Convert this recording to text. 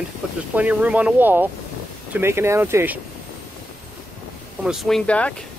But there's plenty of room on the wall to make an annotation. I'm going to swing back.